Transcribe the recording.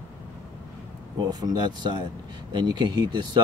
Well, from that side. And you can heat this up.